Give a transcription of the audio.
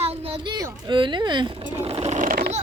Sallanıyor. Öyle mi? Evet. Bunu